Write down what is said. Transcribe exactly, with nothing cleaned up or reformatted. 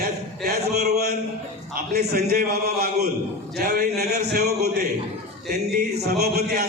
त्याचबरोबर आपले संजय बाबा बागुल ज्यावेळी नगरसेवक होते, त्यांनी सभापती.